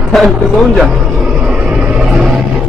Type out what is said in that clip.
Tel kız olunca.